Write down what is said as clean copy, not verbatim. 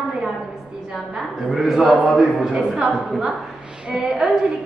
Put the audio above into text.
De yardım isteyeceğim ben. Emrinize amadeyim hocam. Estağfurullah. Öncelikle